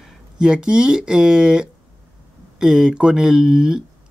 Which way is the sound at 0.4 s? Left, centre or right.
Centre.